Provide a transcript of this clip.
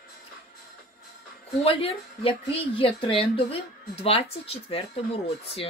Колір, який є трендовим у 2024 році.